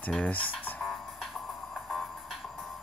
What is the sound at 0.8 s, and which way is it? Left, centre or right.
Music, centre.